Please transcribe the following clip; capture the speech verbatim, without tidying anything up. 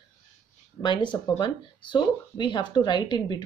Minus upper one. So we have to write in between.